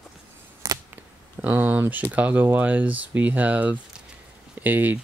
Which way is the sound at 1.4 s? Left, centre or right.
Right.